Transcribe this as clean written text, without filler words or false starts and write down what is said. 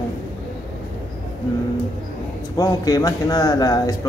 Supongo que más que nada la